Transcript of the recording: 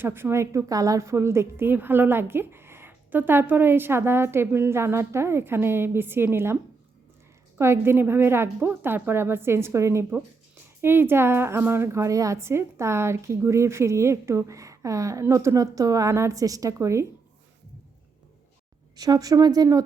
সবসময় একটু কালারফুল দেখতেই ভালো লাগে। তো তারপরে এই সাদা টেবিল রানারটা এখানে বিছিয়ে নিলাম। কয়েকদিন এভাবে রাখবো, তারপর আবার চেঞ্জ করে নিব। এই যা আমার ঘরে আছে তা আর কি ঘুরিয়ে ফিরিয়ে একটু নতুনত্ব আনার চেষ্টা করি। সবসময় যে।